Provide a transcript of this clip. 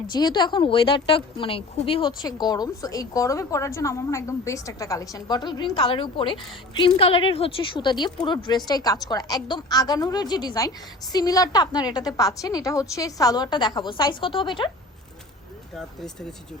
যেহেতু এখন ওয়েদারটা মানে খুবই হচ্ছে গরম, সো এই গরমে পরার জন্য আমার মনে হয় একদম বেস্ট একটা collection. Bottle green কালারের উপরে ক্রিম কালারের হচ্ছে সুতা দিয়ে পুরো ড্রেসটাই কাজ করা, একদম আগানুরের যে ডিজাইন সিমিলারটা আপনার এটাতে পাচ্ছেন। এটা হচ্ছে সালোয়ারটা দেখাবো। সাইজ কত হবে এটার? এটা 38 থেকে 46।